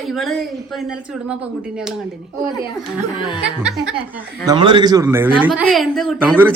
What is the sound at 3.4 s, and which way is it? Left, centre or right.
A man's voice, centre.